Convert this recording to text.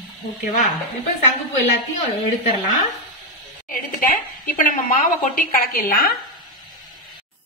ஓகேவா? இப்ப சங்குப்பூ எல்லாத்தையும் எடுத்துடலாம். எடுத்துட்டேன். இப்ப நம்ம மாவை கொட்டி கலக்கிடலாம்.